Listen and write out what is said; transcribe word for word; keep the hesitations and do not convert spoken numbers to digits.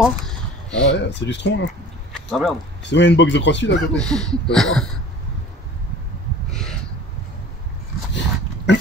Hein. Ah ouais, c'est du strong, hein. Ah merde. Sinon, il y a une box de CrossFit à côté.